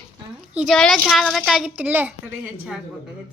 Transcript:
ಇದ್ರೊಳಗೆ ಹಾಕಬೇಕಾಗಿತ್ತಿಲ್ಲ. ತಡಿ, ಹೆಚ್ಚು ಹಾಕ್ಬೇಕು. ಹೆಚ್ಚು.